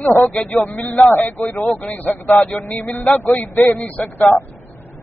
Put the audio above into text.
हो कि जो मिलना है कोई रोक नहीं सकता, जो नहीं मिलना कोई दे नहीं सकता।